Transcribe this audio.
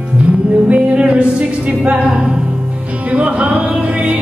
In the winter of '65, we were hungry.